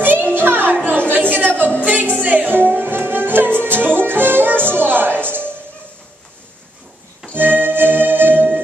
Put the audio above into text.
Theme park! No, we could have a bake sale. That's too commercialized.